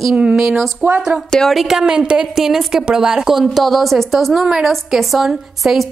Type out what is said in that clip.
y menos 4. Teóricamente tienes que probar con todos estos números que son 6